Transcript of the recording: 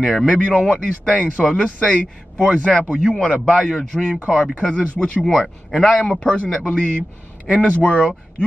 Maybe you don't want these things. So let's say, for example, you want to buy your dream car because it's what you want. And I am a person that believes in this world, you